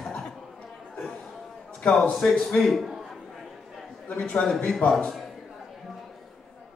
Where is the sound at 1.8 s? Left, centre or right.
Centre.